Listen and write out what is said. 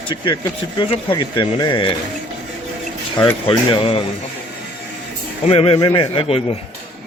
집게 끝이 뾰족하기 때문에 잘 걸면, 어메 어메 어메 어메, 아이고 아이고.